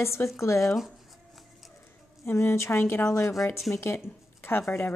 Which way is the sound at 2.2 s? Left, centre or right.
Left.